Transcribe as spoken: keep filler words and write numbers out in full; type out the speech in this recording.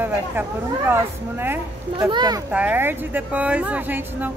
Vai ficar por um próximo, né? Tá ficando tarde, depois a gente não